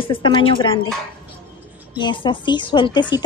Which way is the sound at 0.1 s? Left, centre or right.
Centre.